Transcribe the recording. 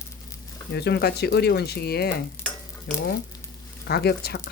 요즘같이 어려운 시기에 요 가격 착한.